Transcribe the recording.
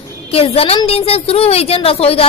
के जन्मदिन से शुरू हुई जन रसोई।